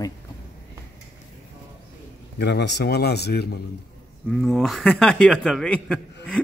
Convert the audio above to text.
Gravação a lazer, malandro. Aí, ó, tá vendo?